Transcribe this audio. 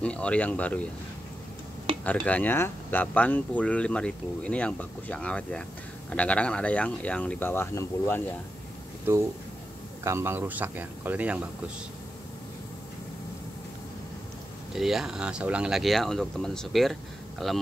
Ini ori yang baru ya. Harganya 85.000. Ini yang bagus, yang awet ya. Kadang-kadang kan ada yang di bawah 60-an ya, itu gampang rusak ya. Kalau ini yang bagus. Jadi ya, saya ulangi lagi ya untuk teman supir, kalau